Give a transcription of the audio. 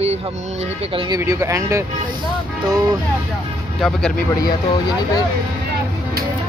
हम यहीं पे करेंगे वीडियो का एंड। तो जहाँ पे गर्मी पड़ी है तो यहीं पे।